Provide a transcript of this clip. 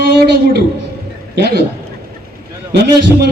ಓಡೋಗ್ಬಿಟ್ರು. ಯಾರು? ರಮೇಶ್.